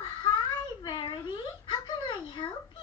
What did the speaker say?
Hi, Rarity. How can I help